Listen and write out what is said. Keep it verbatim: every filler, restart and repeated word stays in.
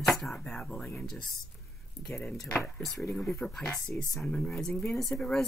Stop babbling and just get into it. This reading will be for Pisces, Sun, Moon, Rising, Venus. If it resonates.